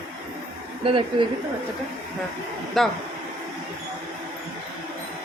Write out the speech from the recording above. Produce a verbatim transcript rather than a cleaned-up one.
দাদা একটু দেখি তো বাচ্চাটা। হ্যাঁ দাও।